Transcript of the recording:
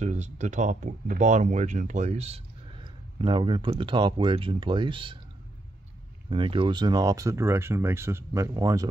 There's the bottom wedge in place. Now we're going to put the top wedge in place, and it goes in the opposite direction, winds up.